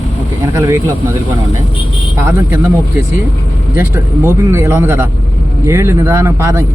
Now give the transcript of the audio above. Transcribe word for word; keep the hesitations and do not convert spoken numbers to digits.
Okay, వెనకాల vehicle వస్తుంది, వదిలిపోనివ్వండి. పాదం కింద మోపు చేసి, జస్ట్ మోపింగ్ ఎలా ఉంది కదా, ఏళ్ళు నిదానం పాదం.